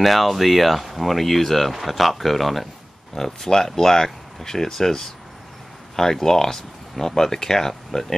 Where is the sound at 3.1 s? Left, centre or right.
Centre.